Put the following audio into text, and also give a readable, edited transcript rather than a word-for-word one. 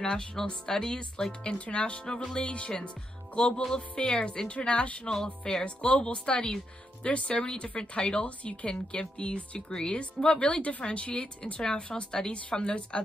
International studies like international relations, global affairs, international affairs, global studies. There's so many different titles you can give these degrees. What really differentiates international studies from those